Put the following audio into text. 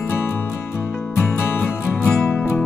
(no speech)